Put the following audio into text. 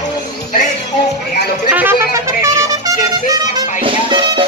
Tres hombres, a los tres les voy a dar premio. Que sepan bailar.